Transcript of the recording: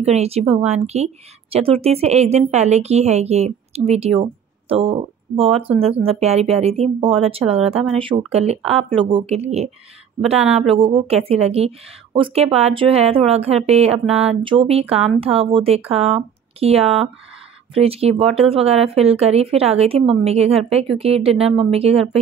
गणेश जी भगवान की। चतुर्थी से एक दिन पहले की है ये वीडियो। तो बहुत सुंदर सुंदर प्यारी प्यारी थी, बहुत अच्छा लग रहा था। मैंने शूट कर ली आप लोगों के लिए, बताना आप लोगों को कैसी लगी। उसके बाद जो है थोड़ा घर पे अपना जो भी काम था वो देखा किया, फ्रिज की बॉटल्स वगैरह फिल करी। फिर आ गई थी मम्मी के घर पे, क्योंकि डिनर मम्मी के घर पे।